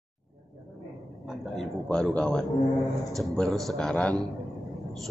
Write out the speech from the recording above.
Ada info baru kawan, Jember sekarang.